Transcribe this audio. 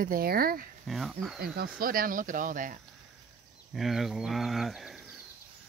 There. Yeah. And go slow down and look at all that. Yeah, there's a lot.